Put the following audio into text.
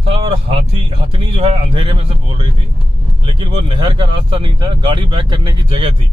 था और हथनी जो है अंधेरे में से बोल रही थी, लेकिन वो नहर का रास्ता नहीं था, गाड़ी बैक करने की जगह थी।